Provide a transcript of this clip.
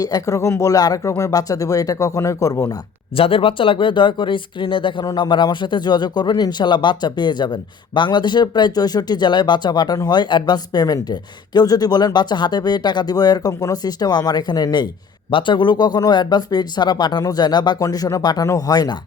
একরকম বলে আরেক রকমের বাচ্চা দেবো, এটা কখনোই করব না। যাদের বাচ্চা লাগবে দয়া করে স্ক্রিনে দেখানো নাম্বার আমার সাথে যোগাযোগ করবেন, ইনশাল্লাহ বাচ্চা পেয়ে যাবেন। বাংলাদেশের প্রায় 64 জেলায় বাচ্চা পাঠানো হয় অ্যাডভান্স পেমেন্টে। কেউ যদি বলেন বাচ্চা হাতে পেয়ে টাকা দিব, এরকম কোনো সিস্টেম আমার এখানে নেই। বাচ্চাগুলো কখনো অ্যাডভান্স পেড ছাড়া পাঠানো যায় না বা কন্ডিশনে পাঠানো হয় না।